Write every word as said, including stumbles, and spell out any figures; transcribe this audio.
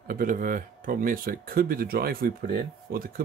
a bit of a problem here. So it could be the drive we put in, or there could